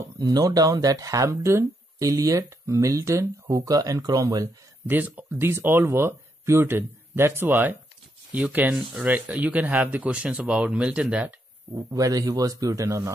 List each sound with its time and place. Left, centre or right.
0.2 s speech: right
1.3 s speech: right
4.8 s speech: right
5.5 s speech: right; by 11.3 s centre
11.7 s speech: right